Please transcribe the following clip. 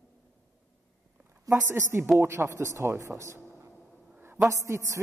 Was ist die Botschaft des Täufers? Was die